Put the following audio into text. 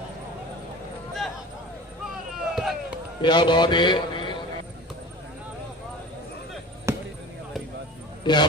کیا بات ہے۔ کیا۔